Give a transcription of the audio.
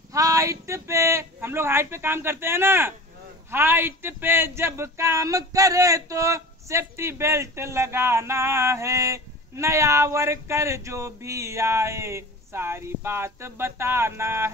Height पे हम लोग हाइट पे काम करते हैं ना, हाइट पे जब काम करे तो सेफ्टी बेल्ट लगाना है। नया वर्कर जो भी आए सारी बात बताना।